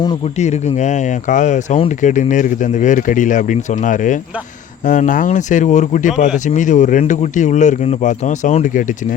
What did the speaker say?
3 குட்டி இருக்குங்க, என் சவுண்டு கேட்டுன்னே இருக்குது அந்த வேறு கடியில் அப்படின்னு சொன்னார். நாங்களும் சரி ஒரு குட்டியை பார்த்தாச்சு, மீதி ஒரு 2 குட்டி உள்ளே இருக்குன்னு பார்த்தோம், சவுண்டு கேட்டுச்சுன்னு.